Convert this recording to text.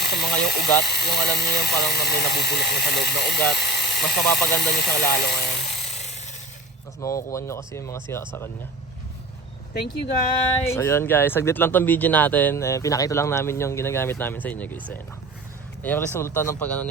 Sa mga yung ugat, yung alam niyo yung parang may nabubulok na sa loob ng ugat, mas mapapaganda niyo siya lalo ngayon. Mas makukuha niyo kasi yung mga sira sa kanya. Thank you guys. So yun guys, saglit lang tong video natin. Eh, pinakita lang namin yung ginagamit namin sa inyo guys. Ayun. Yung resulta ng pag ano.